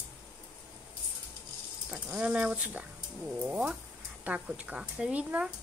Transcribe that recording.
Так, наверное, вот сюда. Во. Так хоть как-то видно.